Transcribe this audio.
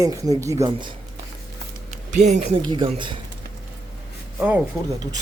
Piękny gigant. Piękny gigant. O kurde, tu.